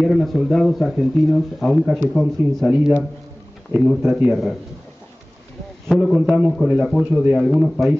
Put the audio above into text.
Enviaron a soldados argentinos a un callejón sin salida en nuestra tierra. Solo contamos con el apoyo de algunos países.